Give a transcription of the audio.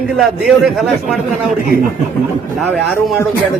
ದೇವ್ರೇ ಖಲಾಸ್ ಮಾಡ್ತಾನ ಅವ್ರಿಗೆ. ನಾವ್ ಯಾರು ಮಾಡೋದು ಬೇಡ.